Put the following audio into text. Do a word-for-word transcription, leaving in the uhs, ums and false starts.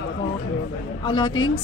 Worden. Allerdings.